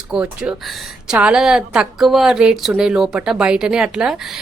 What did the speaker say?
చేసుకోవచ్చు. చాలా తక్కువ రేట్స్ ఉన్నాయి లోపట, బయటనే అట్లా.